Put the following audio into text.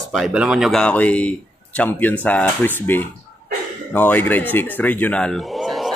5. Alam mo nyo ga ako'y champion sa Quiz Bee. No, ako'y grade 6, regional.